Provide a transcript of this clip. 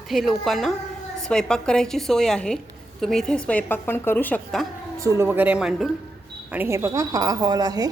इथे लोकांना स्वयंपाक करायची सोय आहे. तुम्ही इथे स्वयंपाक पण करू शकता चूल वगैरे मांडून. आणि हे बघा, हा हॉल आहे.